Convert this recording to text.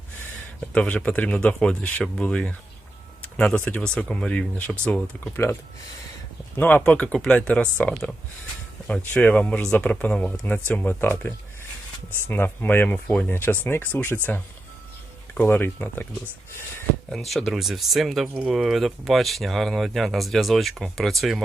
То вже потрібно доходи, щоб були на досить високому рівні, щоб золото купляти. Ну, а поки купляйте розсаду. От що я вам можу запропонувати на цьому етапі. Ось на моєму фоні часник сушиться. Колоритно так досить. Ну що, друзі, всім до побачення, гарного дня, на зв'язочку. Працюємо.